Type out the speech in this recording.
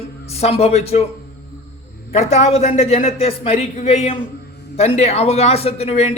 സംഭവിച്ചു. കർത്താവ് തന്റെ ജനത്തെ സ്മരിക്കുകയും തന്റെ അവകാശത്തിനു വേണ്ടി.